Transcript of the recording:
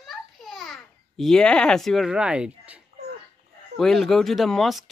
Yes, you are right. We'll go to the mosque.